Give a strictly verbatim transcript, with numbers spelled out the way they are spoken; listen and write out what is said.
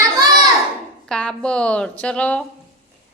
કાબર. ચલો.